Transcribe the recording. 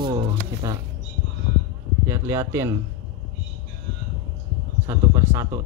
Kita lihat-liatin satu persatu.